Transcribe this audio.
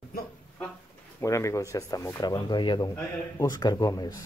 No. Bueno amigos, ya estamos grabando ahí a don Oscar Gómez.